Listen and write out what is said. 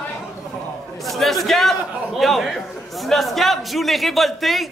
Si le Scap, yo, si le Scap joue les révoltés,